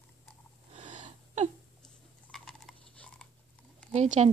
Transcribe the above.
Very gentle.